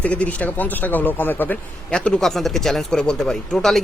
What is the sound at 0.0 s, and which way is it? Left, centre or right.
Speech, centre.